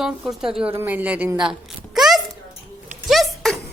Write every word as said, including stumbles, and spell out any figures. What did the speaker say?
Zor kurtarıyorum ellerinden. Kız! Kız!